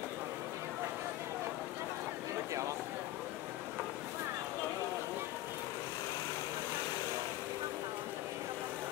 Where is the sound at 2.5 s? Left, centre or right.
Right.